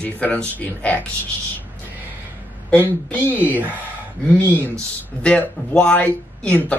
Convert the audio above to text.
Difference in axis. And B means the y-intercept.